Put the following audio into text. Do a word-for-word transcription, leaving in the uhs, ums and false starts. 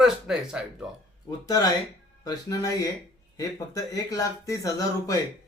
प्रश्न आहे साहेब तो. उत्तर आहे, प्रश्न नाहीये. हे फक्त एक लाख तीस हजार रुपये.